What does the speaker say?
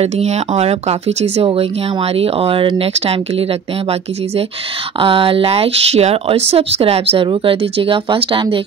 दी हैं और अब काफ़ी चीज़ें हो गई हैं हमारी और नेक्स्ट टाइम के लिए रखते हैं बाकी चीज़ें। लाइक, शेयर और सब्सक्राइब ज़रूर कर दीजिएगा। फर्स्ट टाइम देख।